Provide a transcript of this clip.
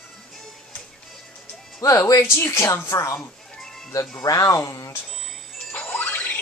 Whoa, where'd you come from? The ground.